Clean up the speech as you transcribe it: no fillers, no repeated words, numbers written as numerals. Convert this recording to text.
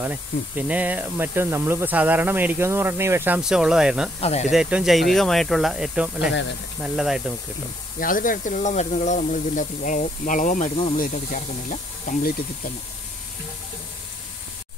അല്ലേ? പിന്നെ മറ്റും നമ്മളിപ്പോൾ സാധാരണ മേടിക്കുമെന്ന് പറഞ്ഞിട്ടുണ്ടെങ്കിൽ വിഷാംശം ഉള്ളതായിരുന്നു. ഇത് ഏറ്റവും ജൈവികമായിട്ടുള്ള ഏറ്റവും അല്ലേ നല്ലതായിട്ട് നമുക്ക് കിട്ടും. യാതൊരു തരത്തിലുള്ള മരുന്നുകളോ നമ്മൾ ഇതിന്റെ അകത്ത് വളമോ മരുന്നോ നമ്മൾ ഇതിന്റെ അകത്ത് ചേർക്കുന്നില്ല. കംപ്ലീറ്റ് ഇതിൽ തന്നെ.